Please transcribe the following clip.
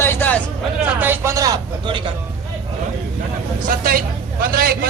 27 10, 27 15, थोडी कर. 27 15 1.